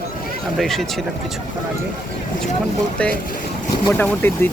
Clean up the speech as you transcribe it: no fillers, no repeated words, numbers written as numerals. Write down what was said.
আমরা এসেছিলাম কিছুক্ষণ আগে, কিছুক্ষণ বলতে মোটামুটি 2।